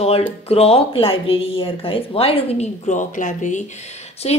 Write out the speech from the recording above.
Called Groq library here, guys. Why do we need Groq library? So you